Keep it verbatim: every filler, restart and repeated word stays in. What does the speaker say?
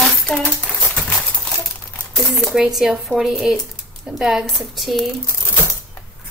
Pasta. This is a great deal, forty-eight bags of tea.